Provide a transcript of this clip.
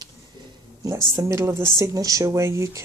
And that's the middle of the signature where you